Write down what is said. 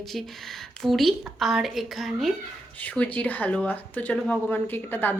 পুরি আর এখানে সুজির হালুয়া। তো চলো ভগবানকে একটা দাদু।